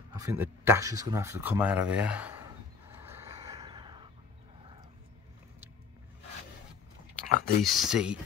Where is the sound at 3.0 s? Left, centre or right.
Centre.